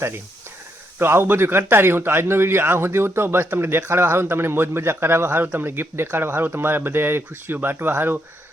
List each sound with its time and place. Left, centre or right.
0.9 s a man's voice: right